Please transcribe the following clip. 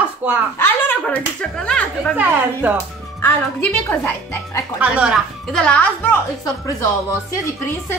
Pasqua. Allora quello di cioccolato, certo. Allora, dimmi cos'hai, dai, raccontami. Allora, io della Hasbro il sorpresovo, sia di Princess.